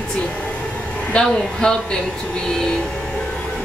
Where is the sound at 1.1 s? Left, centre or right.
Centre.